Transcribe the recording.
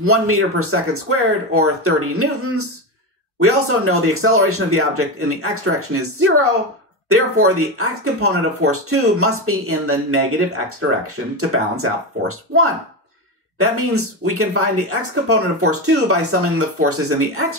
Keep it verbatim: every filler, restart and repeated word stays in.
one meter per second squared, or thirty newtons. We also know the acceleration of the object in the x direction is zero. Therefore, the x component of force two must be in the negative x direction to balance out force one. That means we can find the x component of force two by summing the forces in the x